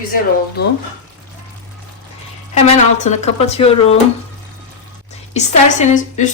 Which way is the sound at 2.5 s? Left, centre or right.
Left.